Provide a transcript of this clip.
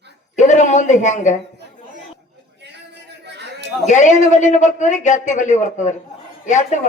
ಇದರ ಮುಂದೆ ಹೆಂಗ? ಗೆಳೆಯನ ಬಲ್ಲಿನೂ ಬರ್ತದ್ರಿ, ಗೆಳತಿ ಬಲ್ಲಿ ಬರ್ತದ್ರಿ, ಎರಡು.